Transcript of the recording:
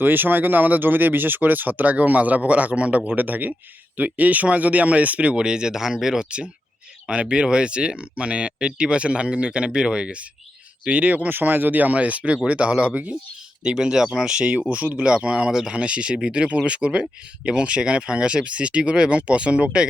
তো এই সময় কিন্তু আমাদের জমিতে বিশেষ করে ছত্রাক এবং মাজরা পোকার আক্রমণটা ঘটে থাকে। তো এই সময় যদি আমরা স্প্রে করি, এই যে ধান বের হচ্ছে, মানে বের হয়েছে, মানে 80% ধান কিন্তু এখানে বের হয়ে গেছে। তো এইরকম সময় যদি আমরা স্প্রে করি তাহলে হবে কি, দেখবেন যে আপনার সেই ওষুধগুলো আপনার আমাদের ধানের শীষের ভিতরে প্রবেশ করবে এবং সেখানে ফাঙ্গাসের সৃষ্টি করবে এবং পচন রোগটা।